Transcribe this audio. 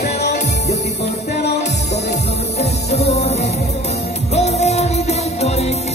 Io ti porterò dove sorge il sole, con le ali del cuore.